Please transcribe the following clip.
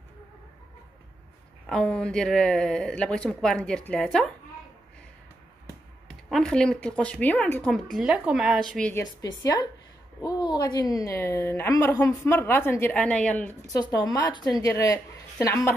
او ندير الا بغيتهم كبار ندير ثلاثة. غنخليهم يطلقوا شوية ونطلقهم بالدلاك ومع شوية ديال spécial، وغادي نعمرهم في مرة. تندير انايا ال sauce tomate وتندير تنعمرها.